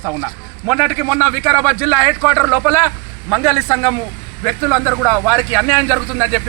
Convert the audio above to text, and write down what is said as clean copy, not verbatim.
ఉన్నా. మొన్నటికి మొన్న వికారాబాద్ జిల్లా హెడ్ క్వార్టర్ లోపల మంగలి సంఘము వ్యక్తులందరూ కూడా వారికి అన్యాయం జరుగుతుందని చెప్పి.